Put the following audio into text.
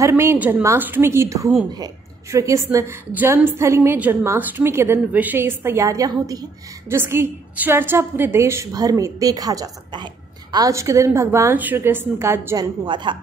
भर में जन्माष्टमी की धूम है। श्री कृष्ण जन्मस्थली में जन्माष्टमी के दिन विशेष तैयारियां होती हैं, जिसकी चर्चा पूरे देश भर में देखा जा सकता है। आज के दिन भगवान श्री कृष्ण का जन्म हुआ था।